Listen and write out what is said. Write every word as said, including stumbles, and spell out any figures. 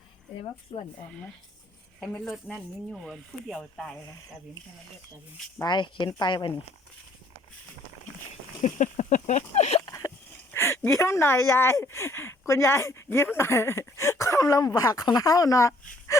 แต่ว่าส่วนออกมา ให้มันรถนั่นมันอยู่ผู้เดียวตายละตาวินให้มันรถตาวิน ไปเข็นไปไปนี่ ยิ้มหน่อยยาย คุณยายยิ้มหน่อย ความลำบากของเฮาเนาะ